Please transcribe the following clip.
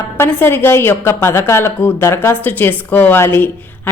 తప్పనిసరిగా ఈ యొక్క పథకాలకు దరఖాస్తు చేసుకోవాలి.